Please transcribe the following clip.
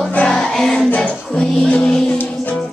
Oprah and the Queen.